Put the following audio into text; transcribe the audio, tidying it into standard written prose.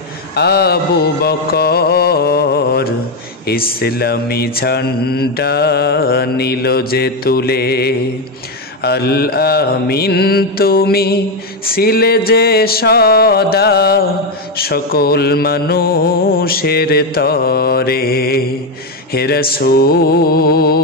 আবু বকর ইসলামী ঝান্ডা নিল যে তুলে। আল আমিন তুমি ছিলে যে সদা সকল মানুষের তরে। হে রাসূল।